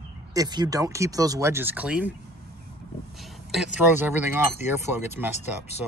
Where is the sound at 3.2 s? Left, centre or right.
Centre.